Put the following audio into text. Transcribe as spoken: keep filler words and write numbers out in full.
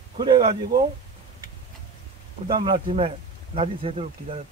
그래가지고 그 다음 아침에 날이 새도록 기다렸.